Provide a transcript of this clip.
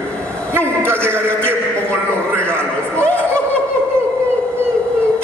Nunca llegaré a tiempo con los regalos.